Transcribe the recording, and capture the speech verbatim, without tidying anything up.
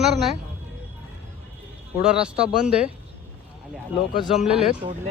नाही, पुढं रस्ता बंद आहे, लोक जमलेले आहेत.